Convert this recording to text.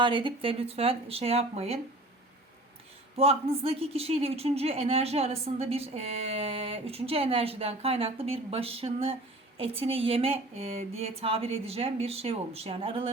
Edip de lütfen şey yapmayın. Bu aklınızdaki kişiyle üçüncü enerji arasında bir üçüncü enerjiden kaynaklı bir başını etini yeme diye tabir edeceğim bir şey olmuş. Yani aralarında.